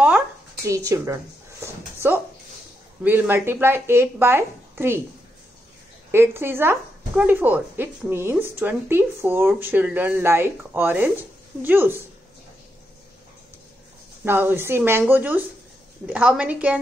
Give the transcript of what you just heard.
For 3 children. So we'll multiply 8 by 3. 8 threes are 24. It means 24 children like orange juice. Now you see mango juice. How many cans?